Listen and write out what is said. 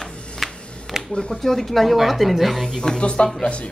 俺こっちのデッキ内容分かってねえんだよ。グッドスタッフらしいよ。